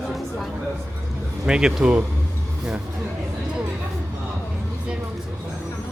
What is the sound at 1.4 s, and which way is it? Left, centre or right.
Speech, centre.